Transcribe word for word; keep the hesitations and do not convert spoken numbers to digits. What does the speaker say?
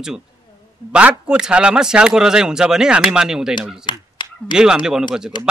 बाघको छालामा स्यालको रजाइ हुन्छ भने हामी मान्ने हुँदैनौँ। यो चाहिँ यही हो हामीले भन्नु खोजेको।